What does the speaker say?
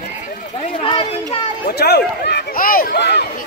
Watch out! Oh!